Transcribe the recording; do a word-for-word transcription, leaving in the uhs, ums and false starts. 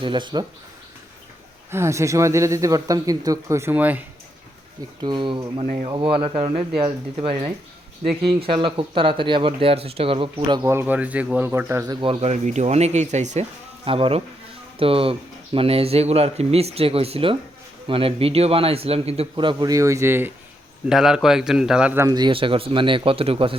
চলে আসলো। হ্যাঁ, সেই সময় দিলে দিতে পারতাম, কিন্তু ওই সময় একটু মানে অবহেলার কারণে দেওয়া দিতে পারি নাই। দেখি ইনশাল্লাহ খুব তাড়াতাড়ি আবার দেওয়ার চেষ্টা করবো। পুরো গোয়ালঘরের যে গোয়ালঘরটা আছে, গোয়ালঘরের ভিডিও অনেকেই চাইছে আবারও। তো মানে যেগুলো আর কি মিস্টেক হয়েছিল, মানে ভিডিও বানাইছিলাম কিন্তু পুরোপুরি ওই যে ডালার কয়েকজন ডালার দাম জিজ্ঞাসা করছে, মানে কতটুকু আছে।